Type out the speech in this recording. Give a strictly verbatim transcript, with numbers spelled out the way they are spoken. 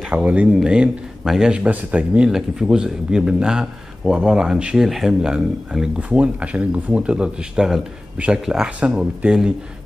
حوالين العين ما هياش بس تجميل، لكن في جزء كبير منها هو عبارة عن شيل حمل عن عن الجفون عشان الجفون تقدر تشتغل بشكل أحسن، وبالتالي.